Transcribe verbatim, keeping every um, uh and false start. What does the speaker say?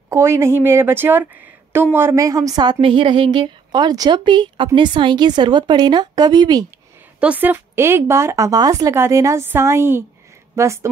कोई नहीं मेरे बच्चे, और तुम और मैं हम साथ में ही रहेंगे। और जब भी अपने साईं की ज़रूरत पड़े ना कभी भी, तो सिर्फ एक बार आवाज़ लगा देना साईं, बस।